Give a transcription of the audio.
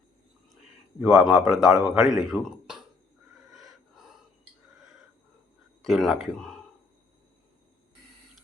જો આમાં આપણે દાળ વઘારી લઈશું. તેલ નાખ્યું.